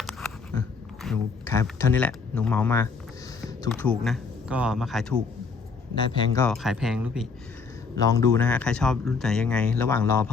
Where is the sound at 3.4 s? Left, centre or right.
Centre.